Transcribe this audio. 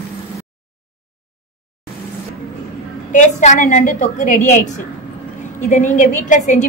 டேஸ்டான நண்டு தொக்கு ரெடி ஆயிடுச்சு. இதை நீங்கள் வீட்டில் செஞ்சு